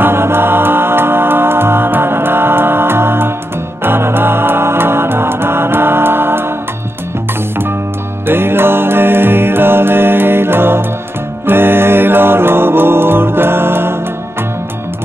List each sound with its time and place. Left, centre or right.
0.0 s music: right
8.3 s music: right